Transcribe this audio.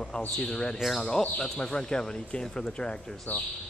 I'll see the red hair and I'll go, oh, that's my friend Kevin. He came for the tractor. So.